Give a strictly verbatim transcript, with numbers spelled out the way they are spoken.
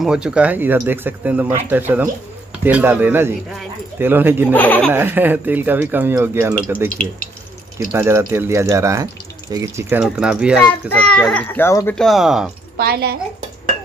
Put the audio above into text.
हो चुका है। इधर देख सकते हैं तो मस्त टाइप से एकदम तेल डाल रहे हैं ना जी, तेलों नहीं गिरने लगा ना। तेल का भी कमी हो गया हम लोग का। देखिए कितना ज़्यादा तेल दिया जा रहा है, क्योंकि चिकन उतना भी है उसके साथ प्याज भी। क्या हुआ बेटा? पायला।